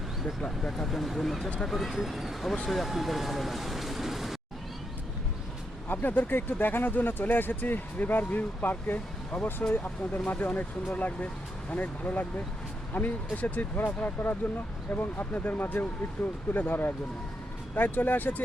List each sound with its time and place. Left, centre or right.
0.4 s speech: centre
0.9 s speech: centre
1.8 s speech: centre
5.9 s speech: left
13.7 s speech: left